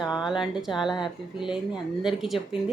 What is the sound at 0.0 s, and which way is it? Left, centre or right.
Speech, centre.